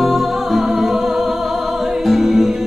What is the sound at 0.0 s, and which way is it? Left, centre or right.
Music, centre.